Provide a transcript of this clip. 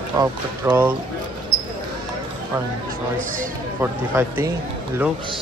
Paw Patrol franchise 45 looks.